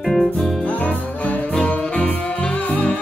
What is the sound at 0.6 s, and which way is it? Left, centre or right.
Music, left.